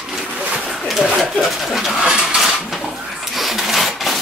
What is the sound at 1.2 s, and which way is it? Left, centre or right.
Speech, centre.